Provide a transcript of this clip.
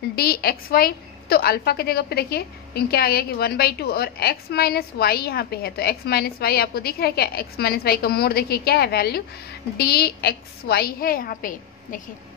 dxy। तो अल्फा की जगह पे देखिए क्या आ गया कि 1/2 और x minus Y यहाँ पे है, तो x minus Y आपको दिख रहा है क्या, x minus Y का मोड देखिए क्या है, value dxy है यहाँ पे देखिए।